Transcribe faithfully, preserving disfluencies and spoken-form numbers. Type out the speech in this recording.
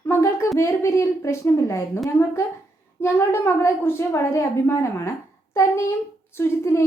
മകൾക്ക് വേർപിരിയൽ പ്രശ്നമില്ലായിരുന്നു. ഞങ്ങൾക്ക് ഞങ്ങളുടെ മകളെക്കുറിച്ച് വളരെ അഭിമാനമാണ്. തന്നെയും സുജിത്തിനെയും.